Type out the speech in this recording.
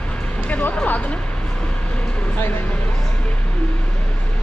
Aqui é do outro lado, né? Ai, meu Deus.